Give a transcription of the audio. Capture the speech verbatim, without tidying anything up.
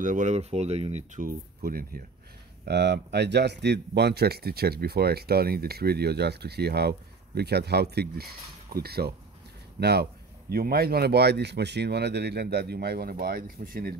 Whatever folder you need to put in here. Um, I just did bunch of stitches before I starting this video just to see how, look at how thick this could sew. Now, you might wanna buy this machine. One of the reasons that you might wanna buy this machine is